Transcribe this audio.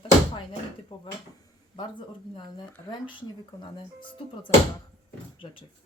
Takie fajne, nietypowe, bardzo oryginalne, ręcznie wykonane w 100% rzeczy.